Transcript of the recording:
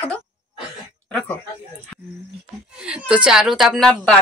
दो, रखो। तो चारू तो अपना।